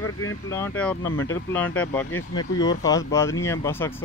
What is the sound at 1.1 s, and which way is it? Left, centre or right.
Speech, left.